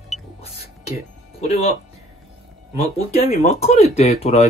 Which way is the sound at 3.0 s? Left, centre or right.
Centre.